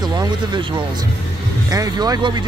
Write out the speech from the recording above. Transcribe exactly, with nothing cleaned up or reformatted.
Along with the visuals. And if you like what we do,